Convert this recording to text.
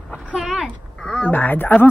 Quand? Bah, avant.